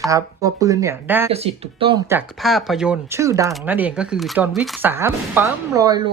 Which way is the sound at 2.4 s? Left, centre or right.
Centre.